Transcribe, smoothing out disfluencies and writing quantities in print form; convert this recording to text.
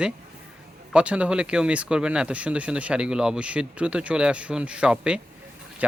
পছন্দ হলে কেউ মিস করবেন না। এত সুন্দর সুন্দর শাড়িগুলো অবশ্যই দ্রুত চলে আসুন শপে।